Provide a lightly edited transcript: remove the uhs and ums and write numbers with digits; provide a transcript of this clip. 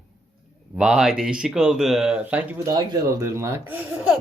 Vay, değişik oldu. Sanki bu daha güzel oldu Irmak.